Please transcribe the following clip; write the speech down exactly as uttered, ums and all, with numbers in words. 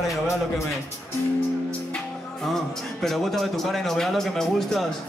Y no veas lo que me... Ah, pero he vuelto a ver tu cara y no veas lo que me gustas.